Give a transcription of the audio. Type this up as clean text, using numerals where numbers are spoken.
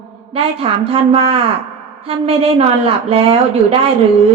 ได้ถามท่านว่า ท่านไม่ได้นอนหลับแล้วอยู่ได้หรือ